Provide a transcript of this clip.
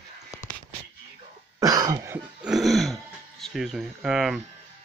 Excuse me.